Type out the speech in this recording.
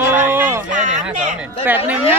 815